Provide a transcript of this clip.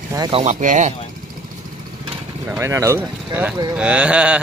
Còn mập ghê. Rồi nó nướng.